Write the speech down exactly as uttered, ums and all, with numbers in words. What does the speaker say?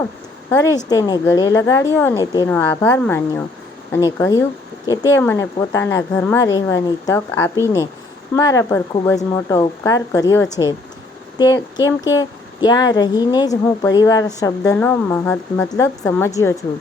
હરેશ તેને ગળે લગાડ્યો અને તેનો આભાર માન્યો અને કહ્યું કે તે મને પોતાના ઘરમાં રહેવાની તક આપીને મારા પર ખૂબ જ મોટો ઉપકાર કર્યો છે, તે કેમકે ત્યાં રહીને જ હું પરિવાર શબ્દનો મતલબ સમજ્યો છું.